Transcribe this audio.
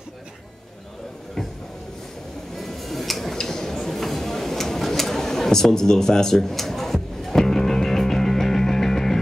This one's a little faster.